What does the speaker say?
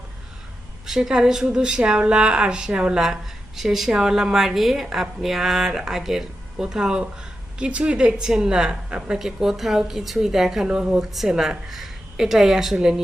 সেখানে শুধু শ্যাওলা আর শ্যাওলা। সে শ্যাওলা মারিয়ে আপনি আর আগের কোথাও কিছুই দেখছেন না, আপনাকে কোথাও কিছুই দেখানো হচ্ছে না। এটাই আসলে।